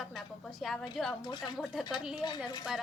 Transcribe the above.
ના, પણ પછી આવા જો આ મોટા મોટા કરી લઈએ ને રૂપારા.